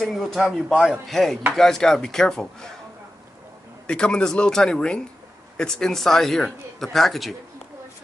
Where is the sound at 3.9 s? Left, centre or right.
Centre.